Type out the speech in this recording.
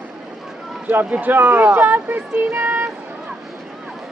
Good job, good job. Good job, Christina.